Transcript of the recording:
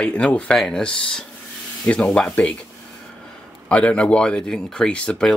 In all fairness, isn't all that big. I don't know why they didn't increase the